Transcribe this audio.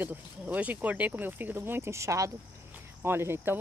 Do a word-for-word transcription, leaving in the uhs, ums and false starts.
Hoje acordei com meu fígado muito inchado. Olha, gente, então.